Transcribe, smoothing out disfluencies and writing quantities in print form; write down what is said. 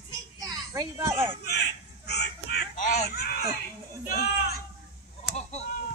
Brady Butler.